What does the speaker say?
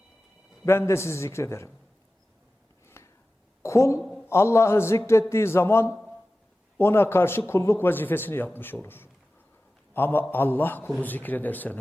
Ben de sizi zikrederim. Kul Allah'ı zikrettiği zaman ona karşı kulluk vazifesini yapmış olur. Ama Allah kulu zikrederse ne